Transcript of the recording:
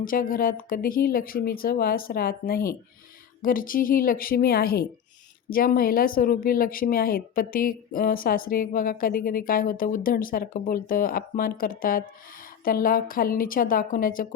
त्यांच्या घरात कधीही लक्ष्मीचं वास राहत नाही. घरची ही लक्ष्मी आहे. ज्या महिला स्वरूपी लक्ष्मी आहेत, पती सासरे बघा कधी कधी काय होतं, उद्धटसारखं बोलतं, अपमान करतात, त्यांना खालनीचा दाखवण्याचं.